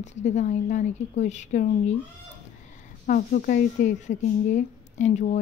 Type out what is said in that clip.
Design लाने की कोशिश करूँगी, आप लोग गाइस देख सकेंगे। एंजॉय।